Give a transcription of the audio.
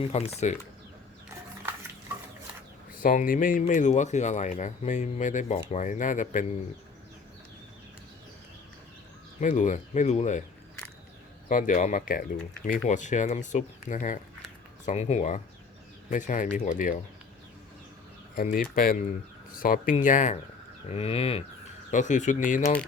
พอนสึ ซองนี้ไม่รู้ว่าคืออะไรนะ ไม่ได้บอกไว้ น่าจะเป็น ไม่รู้เลย ไม่รู้เลย ก็เดี๋ยวเอามาแกะดู มีหัวเชื้อน้ำซุปนะฮะ สองหัว ไม่ใช่ มีหัวเดียว อันนี้เป็นซอสปิ้งย่าง ก็คือชุดนี้นอก